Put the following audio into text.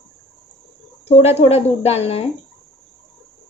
थोड़ा थोड़ा दूध डालना है।